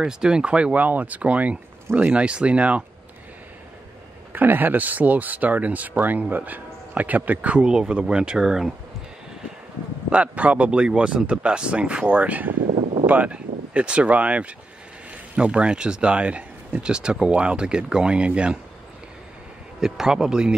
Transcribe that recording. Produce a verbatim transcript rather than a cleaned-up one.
It's doing quite well. It's growing really nicely now. Kind of had a slow start in spring, but I kept it cool over the winter, and that probably wasn't the best thing for it, but it survived. No branches died. It just took a while to get going again. It probably needs